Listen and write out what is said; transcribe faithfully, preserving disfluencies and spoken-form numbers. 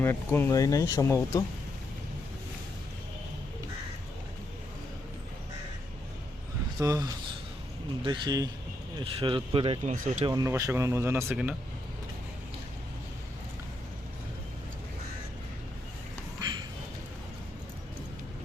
কোন নাই সম্ভবত। তো দেখি শরৎপুর এক লঞ্চে উঠে অন্য পাশে কোনো নৌযান আছে কিনা।